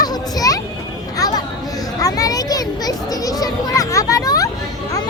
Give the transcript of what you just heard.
হচ্ছে আবার আমার একে ইনভেস্টিগেশন করে আবারও।